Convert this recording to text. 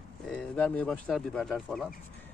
Vermeye başlar biberler falan.